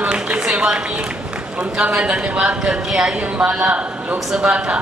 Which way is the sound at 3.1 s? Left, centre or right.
Right.